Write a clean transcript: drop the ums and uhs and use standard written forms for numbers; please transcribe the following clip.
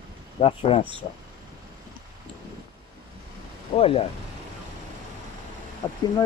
Da França. Olha, aqui nós